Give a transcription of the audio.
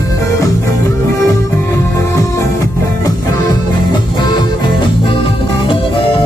(no speech)